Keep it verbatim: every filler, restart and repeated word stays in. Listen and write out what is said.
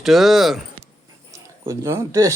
కొంచెం టేస్ట్.